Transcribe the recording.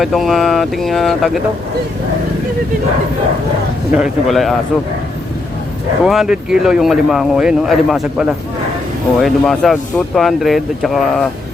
Itong ating tag ito. Wala yung aso. 200 kilo yung alimango, eh, no? Alimasag pala. Oh, eh, lumasag. 200 at saka.